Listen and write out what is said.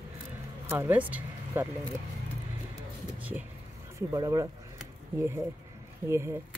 Harvest कर लेंगे। देखिए काफ़ी बड़ा बड़ा ये है, ये है।